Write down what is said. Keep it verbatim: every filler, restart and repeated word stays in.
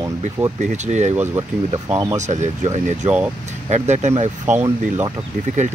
Before P H D, I was working with the farmers as a jo- in a job. At that time, I found the lot of difficulty.